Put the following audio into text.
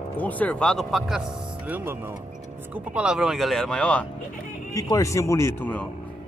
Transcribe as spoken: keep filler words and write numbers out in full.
Conservado pra caramba, meu. Desculpa o palavrão aí, galera, mas ó, que corsinho bonito, meu.